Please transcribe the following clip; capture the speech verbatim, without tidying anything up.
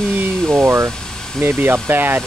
Or maybe a bad